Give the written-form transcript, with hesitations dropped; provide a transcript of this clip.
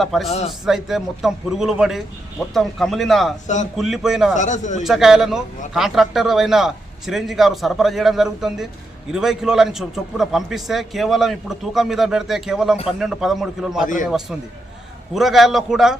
పరిస్థితి అయితే మొత్తం పురుగులు పడి మొత్తం కమిలిన కుళ్ళిపోయిన పుచ్చకాయలను కాంట్రాక్టర్ అయిన చిరంజీవి గారు సరఫరా చేయడం జరుగుతుంది. 20 కిలోలని చొప్పున పంపిస్తే కేవలం ఇప్పుడు తూకం మీద పెడితే కేవలం 12-13 కిలోలు మాత్రమే వస్తుంది. కూరగాయల్లో కూడా